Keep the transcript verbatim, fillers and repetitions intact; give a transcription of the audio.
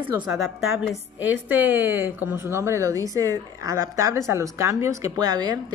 Los adaptables, este, como su nombre lo dice, adaptables a los cambios que puede haber.